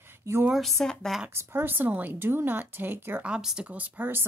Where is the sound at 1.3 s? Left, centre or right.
Right.